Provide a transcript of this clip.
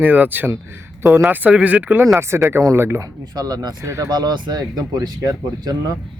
নিয়ে যাচ্ছেন। তো নার্সারি ভিজিট করলেন, নার্সারিটা কেমন লাগলো? ইনশাল্লাহ নার্সারিটা ভালো আছে, একদম পরিষ্কার পরিচ্ছন্ন।